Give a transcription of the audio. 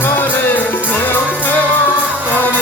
کرے۔